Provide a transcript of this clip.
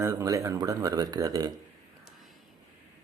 உங்களை அன்புடன் வரவேற்கிறது.